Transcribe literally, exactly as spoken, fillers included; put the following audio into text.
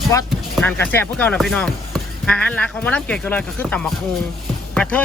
ว่านั่นกระแซ่บพวกเราล่ะพี่น้อง อาหารหลักของหมอลำเกตกันเลยก็คือตำบักฮุงกระเทย.